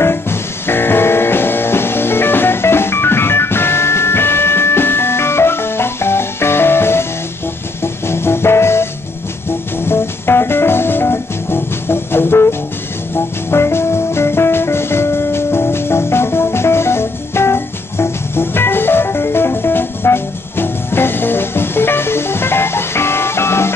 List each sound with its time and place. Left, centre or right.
0.0 s music: left